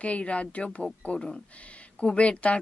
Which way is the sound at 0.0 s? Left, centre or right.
Left.